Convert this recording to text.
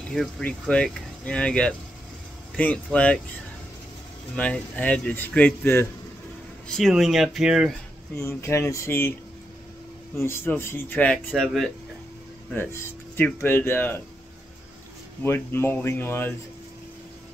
Here pretty quick. Yeah, I got paint flecks. I had to scrape the ceiling up here. You can kind of see, you can still see tracks of it. That stupid wood molding was.